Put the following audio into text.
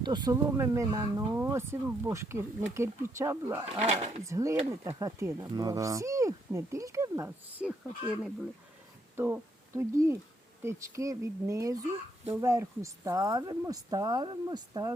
То соломи ми наносимо, бо ж не кирпича була, а з глини та хатина була. Ну да. Всіх, не тільки в нас, всіх хатини були. То тоді тички від низу до верху ставимо, ставимо, ставимо.